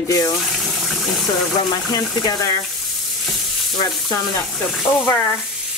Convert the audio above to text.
Do and sort of rub my hands together, rub some of that soap over.